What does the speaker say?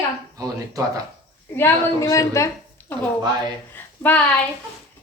हो, निघतो आता. या मग निवांत. हो. बाय. बाय.